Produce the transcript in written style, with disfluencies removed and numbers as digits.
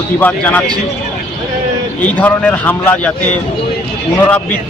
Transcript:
প্রতিবাদ জানাচ্ছি। এই ধরনের হামলা যাতে পুনরাবৃত্তি।